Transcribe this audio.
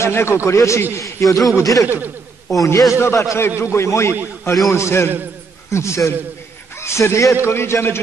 Nekoliko riječi i o drugu direktoru. On jest dobar čovjek, drugo i moji, ali on se rijetko viđa među.